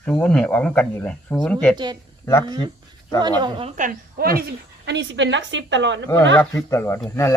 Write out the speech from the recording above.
0นี่ออกนำกันอยู่เลย07 หลักสิบ โอ้อันนี้ออกกันโอ้อันนี้สิเป็นหลักสิบตลอดนะ เออ ปูเนาะ หลักสิบตลอดเลยนั่น